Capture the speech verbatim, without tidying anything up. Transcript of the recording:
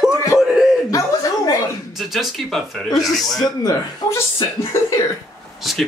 Who put it in? I wasn't me. Just keep that footage It was just anyway. sitting there. I was just sitting there. Just keep.